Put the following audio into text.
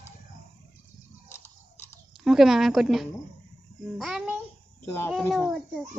Okay మామ, కొట్టినా. చూద్దాం, ఒక్క నిమిషం.